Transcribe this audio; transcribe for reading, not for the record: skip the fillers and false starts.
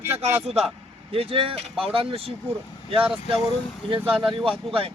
काळात सुद्धा हे जे बावडा नरसिंगपूर या रस्त्यावरून हे जाणारी वाहतूक आहे.